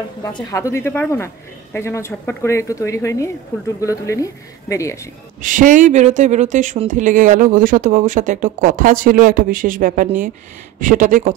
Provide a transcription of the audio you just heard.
গাছে হাতও দিতে পারবো না, তাই জন্য ঝটপট করে একটু তৈরি হয়ে নিয়ে ফুল টুলগুলো তুলে নিয়ে বেরিয়ে আসি। সেই বেরোতে বেরোতে সন্ধে লেগে গেল। বোধিসত্ত্ববাবুর সাথে একটা কথা ছিল একটা বিশেষ ব্যাপার নিয়ে, সেটাতে কথা।